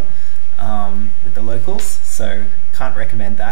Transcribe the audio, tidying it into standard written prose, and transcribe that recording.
with the locals, so can't recommend that.